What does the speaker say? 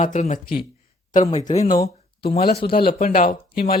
मात्र नक्की. तर मैत्रिणींनो, तुम्हाला सुद्धा लपंडाव ही मालिका.